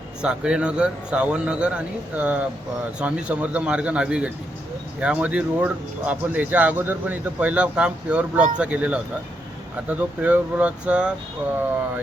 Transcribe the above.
साखळेनगर, सावंतनगर आणि स्वामी समर्थ मार्ग नाभी गल्ली यामध्ये रोड आपण याच्या अगोदर पण इथं पहिला काम प्युअर ब्लॉकचा केलेला होता. आता तो प्युअर ब्लॉकचा.